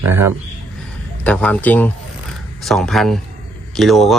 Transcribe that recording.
นะครับ แต่ความจริง 2,000 กิโลก็